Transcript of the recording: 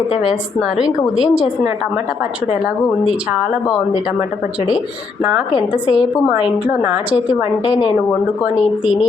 అయితే వేస్తున్నారు. ఇంకా ఉదయం చేసిన టమాటా పచ్చడి ఎలాగో ఉంది, చాలా బాగుంది టమాటా పచ్చడి. నాకు ఎంతసేపు మా ఇంట్లో నా చేతి వంటే నేను వండుకొని తిని.